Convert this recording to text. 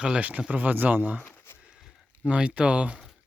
Leśna prowadzona. No i to.